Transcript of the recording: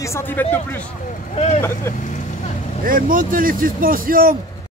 10 cm de plus. Et monte les suspensions.